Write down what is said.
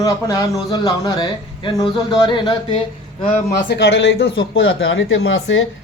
आपण हा नोझल लावणार आहे. या नोझलद्वारे ना ते मासे काढायला एकदम सोपं जातं आणि ते मासे.